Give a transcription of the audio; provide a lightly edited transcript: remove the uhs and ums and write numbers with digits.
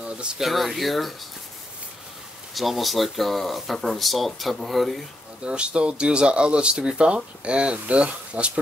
This guy right here is almost like a pepper and salt type of hoodie. There are still deals at outlets to be found, and that's pretty.